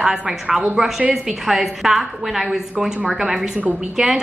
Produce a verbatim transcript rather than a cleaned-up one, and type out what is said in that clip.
as my travel brushes, because back when I was going to Markham every single weekend,